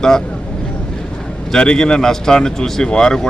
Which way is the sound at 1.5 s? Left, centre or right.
Left.